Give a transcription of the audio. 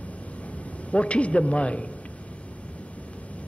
What is the mind?